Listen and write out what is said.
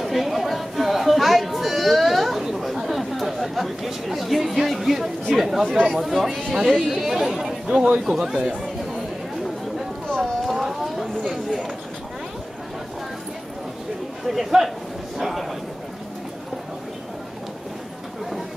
はい、両方一個買ったらええやん。